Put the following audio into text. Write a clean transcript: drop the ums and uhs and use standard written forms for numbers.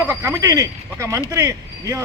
ఒక కమిటీని ఒక మంత్రి.